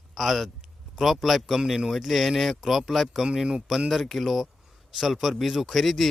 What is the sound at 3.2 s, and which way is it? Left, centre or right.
Speech, right.